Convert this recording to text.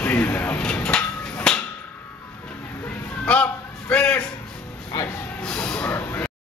Speed now. Up, finish. Nice. Good work, man.